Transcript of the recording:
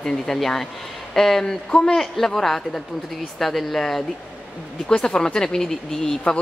Aziende italiane. Come lavorate dal punto di vista di questa formazione, quindi di favorire